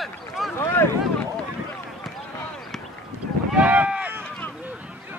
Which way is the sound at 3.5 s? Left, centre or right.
Right.